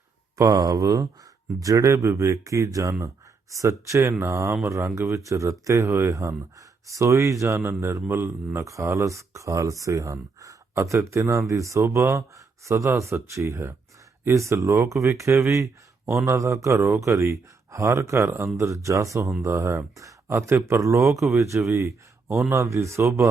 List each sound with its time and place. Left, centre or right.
0.3 s speech: right